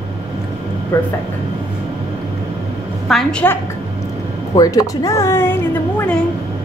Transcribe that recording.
Perfect. Time check. 8:45 in the morning.